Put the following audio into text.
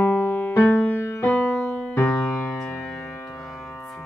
2, 3, 4.